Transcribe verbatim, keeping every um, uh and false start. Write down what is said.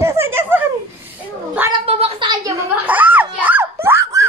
Jackson, Jackson! Parang babaksakan siya, babaksakan siya.